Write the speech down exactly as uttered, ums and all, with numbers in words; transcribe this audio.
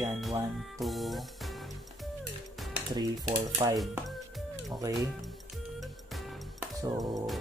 Yan, one, two, three, four, five. Okay? So,